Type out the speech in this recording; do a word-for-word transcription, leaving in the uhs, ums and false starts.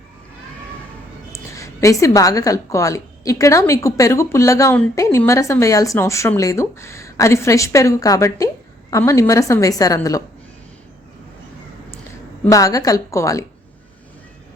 వేసి బాగా కలుపుకోవాలి. ఇక్కడ మీకు పెరుగు పుల్లగా ఉంటే నిమ్మరసం వేయాల్సిన అవసరం లేదు. అది ఫ్రెష్ పెరుగు కాబట్టి అమ్మ నిమ్మరసం వేశారు అందులో. బాగా కలుపుకోవాలి.